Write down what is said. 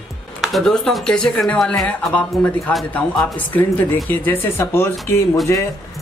तो दोस्तों कैसे करने वाले हैं अब आपको मैं दिखा देता हूँ, आप स्क्रीन पे देखिए। जैसे सपोज कि मुझे